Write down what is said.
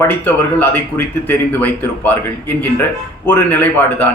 படித்தவர்கள் அதை குறித்து தெரிந்து வைத்திருப்பார்கள் என்கின்ற ஒரு நிலைப்பாடுதான்.